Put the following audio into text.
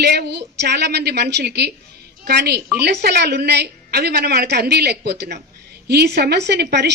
లేవు చాలా మంది మనుషులకి, కానీ ఇళ్ల స్థలాలు ఉన్నాయి, అవి మనం వాళ్ళకి అందిలేకపోతున్నాం. ఈ సమస్యని.